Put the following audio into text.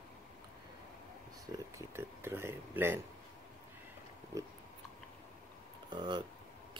So kita try blend. Good.